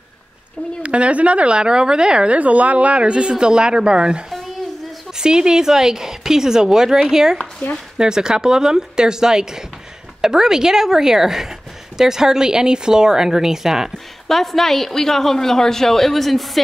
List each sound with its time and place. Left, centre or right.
0.8 s a woman's voice: right
13.9 s a woman's voice: centre